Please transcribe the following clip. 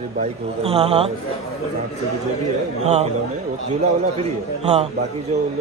Bike हो गई, हाँ। सांप सीढ़ी जो भी है, खिलौने, वो झूला वूला फ्री है। बाकी जो।